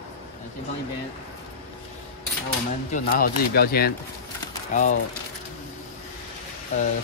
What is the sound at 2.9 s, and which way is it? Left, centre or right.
Speech, left.